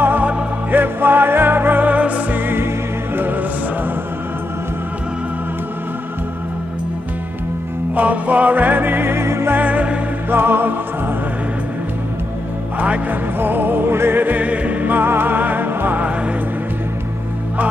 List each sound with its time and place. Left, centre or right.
0.7 s music: right
2.4 s music: right
7.9 s music: right
9.6 s music: right
10.3 s music: right
12.7 s speech: right
13.1 s music: right
14.2 s music: right